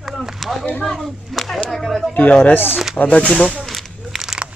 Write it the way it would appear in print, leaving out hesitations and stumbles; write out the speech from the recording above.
TRS आधा kilo.